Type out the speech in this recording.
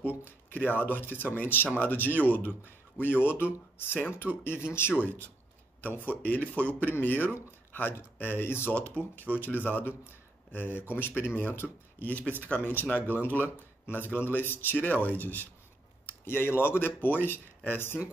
Criado artificialmente chamado de iodo, o iodo 128. Então, ele foi o primeiro isótopo que foi utilizado como experimento e especificamente nas glândulas tireoides. E aí, logo depois, 5